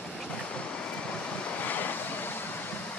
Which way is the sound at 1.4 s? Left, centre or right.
Left.